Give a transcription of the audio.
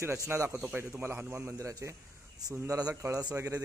रचना दाखवतो पहिले तुम्हाला हनुमान मंदिराची. सुंदर असा कळस वगैरे.